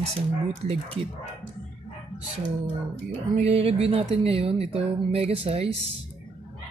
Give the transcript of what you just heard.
Isang bootleg kit. So, ang i-review natin ngayon, itong mega size.